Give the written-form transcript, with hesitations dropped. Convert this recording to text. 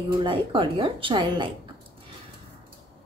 You like or your child like.